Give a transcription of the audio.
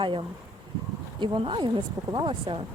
І вона, я не спілкувалася.